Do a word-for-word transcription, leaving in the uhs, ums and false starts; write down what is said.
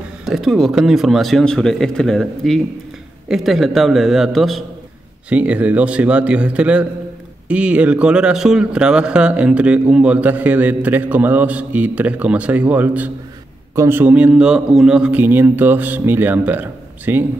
Estuve buscando información sobre este L E D y esta es la tabla de datos, ¿sí? Es de doce vatios este L E D y el color azul trabaja entre un voltaje de tres coma dos y tres coma seis volts, consumiendo unos quinientos miliamperios, ¿sí?